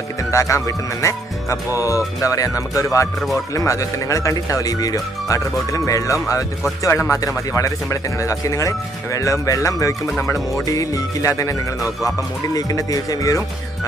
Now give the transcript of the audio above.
ഇത് ഉണ്ടാക്കാൻ വീട്ടിൽ തന്നെ. അപ്പോൾ എന്താ പറയുക, നമുക്കൊരു വാട്ടർ ബോട്ടിലും അതുപോലെ തന്നെ നിങ്ങൾ കണ്ടിട്ടുണ്ടാവില്ല ഈ വീഡിയോ, വാട്ടർ ബോട്ടിലും വെള്ളവും അതുപോലെ കുറച്ച് വെള്ളം മാത്രം മതി, വളരെ സിമ്പിൾ തന്നെ. പക്ഷേ നിങ്ങൾ വെള്ളം ഉപയോഗിക്കുമ്പോൾ നമ്മുടെ മുടി ലീക്കില്ലാതെ തന്നെ നിങ്ങൾ നോക്കുക. അപ്പം മുടി ലീക്കിന്റെ തീർച്ചയായും ഈ ഒരു